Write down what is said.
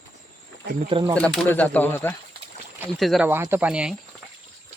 तर मित्रांनो, चला, पुढे जातो आहोत आता. इथे जरा वाहतं पाणी आहे.